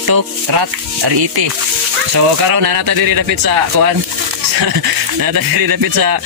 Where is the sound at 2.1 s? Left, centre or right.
Right.